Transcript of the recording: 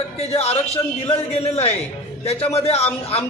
जे आरक्षण दिलं गेलेलं आहे त्याच्यामध्ये.